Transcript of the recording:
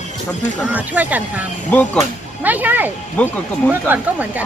ทำช่วยกันเหรอ ช่วยกันทำ เมื่อก่อน ไม่ใช่ เมื่อก่อนก็เหมือนกัน เมื่อก่อนก็เหมือนกัน.